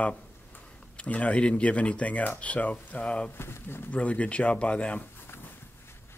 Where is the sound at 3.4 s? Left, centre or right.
Left.